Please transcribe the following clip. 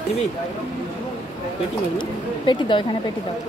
পেটি দাও, এখানে পেটি দাও।